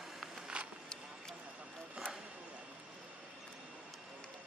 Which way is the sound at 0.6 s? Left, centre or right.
Right.